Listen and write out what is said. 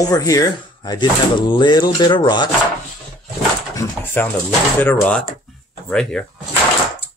Over here, I did have a little bit of rot. I found a little bit of rot right here.